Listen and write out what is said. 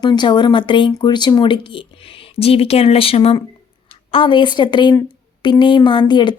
ചവറും അത്രയും കുഴിച്ചു മൂടി ജീവിക്കാനുള്ള ശ്രമം. ആ വേസ്റ്റ് അത്രയും പിന്നെയും മാന്തിയെടുത്ത്.